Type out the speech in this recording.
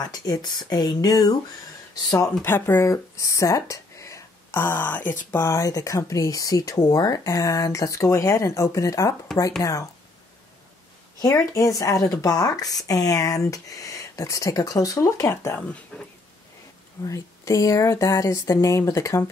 It's a new salt and pepper set. It's by the company Sitor, and let's go ahead and open it up right now. Here it is out of the box, and let's take a closer look at them. Right there, that is the name of the company.